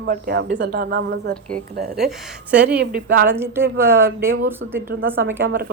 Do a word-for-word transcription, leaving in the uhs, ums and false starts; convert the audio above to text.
மாட்டியா அப்படி சொல்லிட்டு அண்ணாமலை சார் கேட்குறாரு. சரி, இப்படி அலைஞ்சிட்டு இப்போ இப்படியே ஊர் சுற்றிட்டு இருந்தால் சமைக்காமல் இருக்கலாம்.